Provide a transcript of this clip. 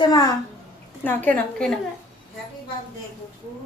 মা, না, কেন কেন।